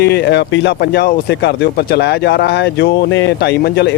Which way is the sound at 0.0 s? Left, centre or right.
Left.